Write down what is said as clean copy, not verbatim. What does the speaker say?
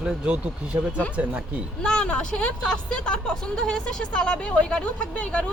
যৌতুক হিসেবে চাচ্ছে নাকি? না না, সে চাচ্ছে, তার পছন্দ হয়েছে, সে চালাবে, ওই গাড়িও থাকবে এই গাড়িও।